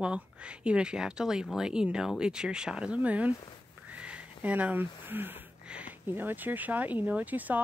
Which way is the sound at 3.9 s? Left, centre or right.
Centre.